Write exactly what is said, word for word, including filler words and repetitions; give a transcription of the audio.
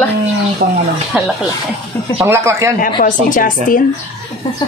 Pang ano. Panglaklak yan. Ayan po si Justin.